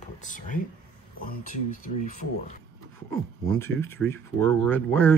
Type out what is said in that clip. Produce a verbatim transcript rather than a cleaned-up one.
Puts, right? One, two, three, four. Four. One, two, three, four red wires.